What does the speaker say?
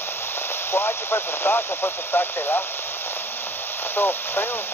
O Ike foi pro saco, sei lá. Sofreu.